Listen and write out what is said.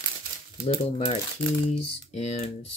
Little Marquise, and